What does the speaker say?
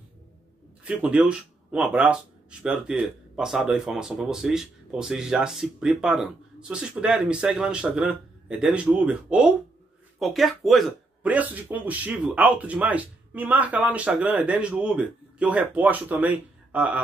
Fico com Deus, um abraço, espero ter passado a informação para vocês já se preparando. Se vocês puderem, me segue lá no Instagram, é Denis do Uber, ou qualquer coisa, preço de combustível alto demais, me marca lá no Instagram, é Denis do Uber, que eu reposto também.